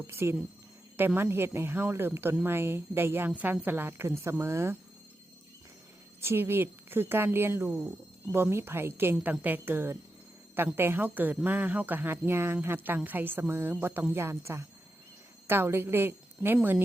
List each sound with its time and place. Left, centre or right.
0.1 s speech: right
6.1 s a woman's voice: right